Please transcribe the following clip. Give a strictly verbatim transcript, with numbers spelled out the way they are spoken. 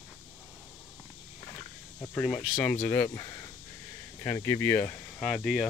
That pretty much sums it up. Kind of give you an idea.